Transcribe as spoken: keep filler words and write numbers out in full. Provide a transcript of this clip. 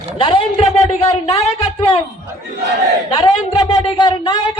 నరేంద్ర మోడీ గారి నాయకత్వం, నరేంద్ర మోడీ గారి నాయకత్వం.